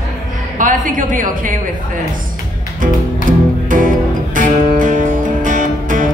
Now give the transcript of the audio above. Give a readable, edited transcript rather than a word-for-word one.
Oh, I think you'll be okay with this.